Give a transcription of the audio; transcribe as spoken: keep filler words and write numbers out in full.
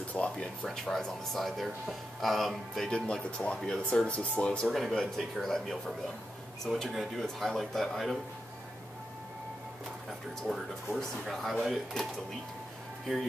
Tilapia and French fries on the side there. Um, they didn't like the tilapia. The service was slow, so we're gonna go ahead and take care of that meal for them. So what you're gonna do is highlight that item. After it's ordered, of course. You're gonna highlight it, hit delete. Here you